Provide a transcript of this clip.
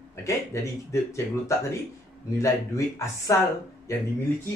Okey, jadi kita cikgu letak tadi nilai duit asal yang dimiliki.